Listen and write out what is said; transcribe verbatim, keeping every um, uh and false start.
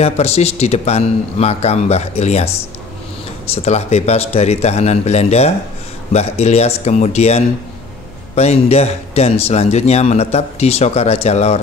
Persis di depan makam Mbah Ilyas. Setelah bebas dari tahanan Belanda, Mbah Ilyas kemudian pindah dan selanjutnya menetap di Sokaraja Lor.